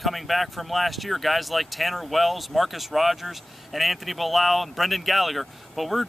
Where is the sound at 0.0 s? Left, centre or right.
Centre.